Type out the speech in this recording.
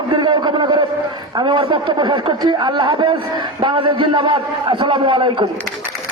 দীর্ঘায়ু কামনা করে আমি আমার বক্তব্য শেষ করছি। আল্লাহ হাফেজ, বাংলাদেশ জিন্দাবাদ, আসসালামু আলাইকুম।